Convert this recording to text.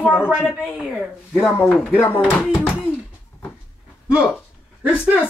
Walk right up in here. Get out my room. Get out my room. Look, it's still.